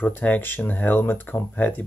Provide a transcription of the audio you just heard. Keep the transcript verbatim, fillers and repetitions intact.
Protection, helmet compatible.